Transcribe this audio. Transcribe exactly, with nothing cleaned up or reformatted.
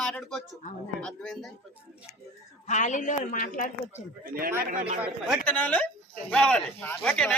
మాట్లాడుకోవచ్చు, అర్థమైందా? ఖాళీలో మాట్లాడుకోవచ్చు. విత్తనాలు రావాలి, ఓకేనా?